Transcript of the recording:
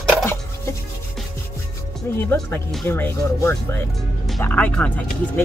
I mean, he looks like he's getting ready to go to work, but the eye contact he's making.